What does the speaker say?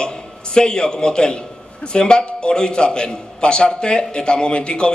Zeiok motel, zenbat oroitzapen, pasarte eta momentiko.